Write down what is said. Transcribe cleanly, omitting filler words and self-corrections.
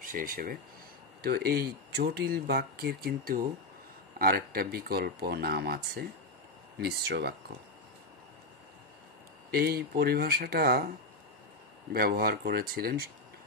সে হিসেবে। তো এই জটিল বাক্যের কিন্তু আরেকটা বিকল্প নাম আছে, মিশ্র বাক্য। এই পরিভাষাটা ব্যবহার করেছিলেন।